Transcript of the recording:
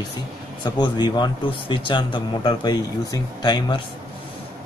Suppose we want to switch on the motor by using timers.